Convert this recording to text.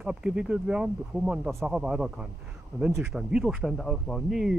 Abgewickelt werden, bevor man in der Sache weiter kann. Und wenn sich dann Widerstände aufbauen, nee,